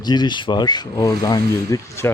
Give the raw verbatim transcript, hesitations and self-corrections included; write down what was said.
Giriş var. Oradan girdik.